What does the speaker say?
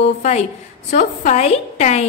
5. So 5 times.